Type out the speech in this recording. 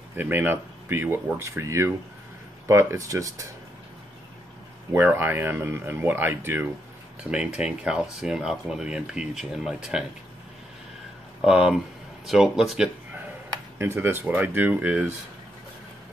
It may not be what works for you, but it's just where I am and what I do to maintain calcium, alkalinity, and pH in my tank. So let's get into this. What I do is